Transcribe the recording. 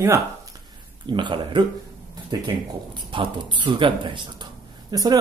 には、今からやる縦肩甲骨パート2が大事だと。で、それは